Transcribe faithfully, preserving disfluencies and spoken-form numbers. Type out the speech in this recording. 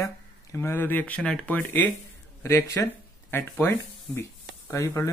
हे मिळालं reaction at point A, reaction at point B. काही problem?